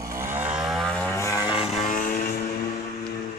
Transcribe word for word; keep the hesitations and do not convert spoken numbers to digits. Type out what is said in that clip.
(no speech)